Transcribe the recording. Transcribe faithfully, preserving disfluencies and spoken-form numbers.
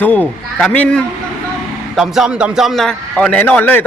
ทูกามิน ตอมซ้อมตอมซ้อมนะอ๋อแน่นอนเลย。